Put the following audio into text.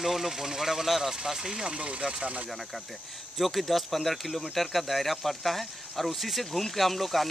लोग बनगड़ा वाला रास्ता से ही हम लोग उधर से आना जाना करते हैं, जो कि 10-15 किलोमीटर का दायरा पड़ता है और उसी से घूम के हम लोग आने।